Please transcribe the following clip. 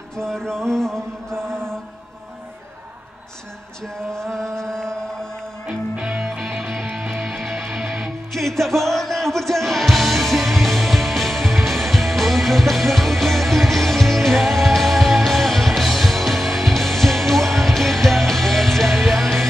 Perompak senja. Kita pernah berjanji untuk taklukkan dunia. Jiwa kita percaya.